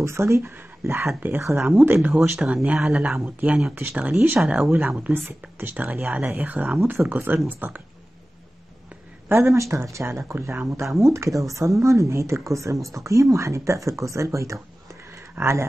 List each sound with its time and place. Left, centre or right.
0.0 s speech: right
0.4 s speech: right
2.3 s speech: centre
3.3 s a woman's voice: right
5.1 s a woman's voice: right
9.3 s speech: right